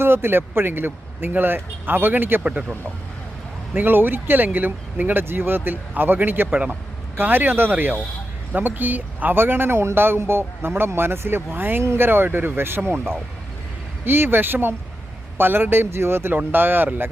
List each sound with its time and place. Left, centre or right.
0.0 s speech: right
2.4 s speech: centre
3.8 s speech: right
16.3 s speech: right